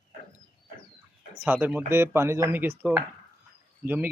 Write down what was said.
ছাদের মধ্যে পানি জমে গেছে তো জমি।